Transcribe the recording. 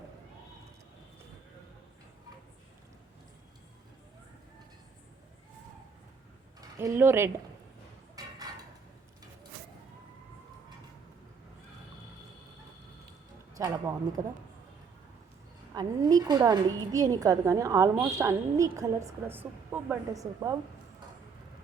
Yellow red. చాలా బాగుంది కదా. అన్నీ కూడా అండి, ఇది అని కాదు కానీ ఆల్మోస్ట్ అన్ని కలర్స్ కూడా సూపర్ అంటే సూపర్.